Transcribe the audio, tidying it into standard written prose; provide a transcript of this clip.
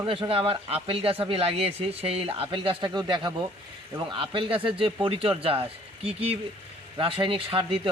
সঙ্গে সঙ্গে আমার আপেল গাছ আমি লাগিয়েছি, সেই আপেল গাছটাকেও দেখাবো এবং আপেল গাছের যে পরিচর্যা, কি কি রাসায়নিক সার দিতে।